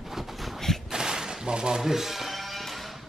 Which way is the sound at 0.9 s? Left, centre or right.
Right.